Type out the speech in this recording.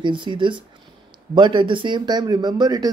You can see this, but at the same time remember it is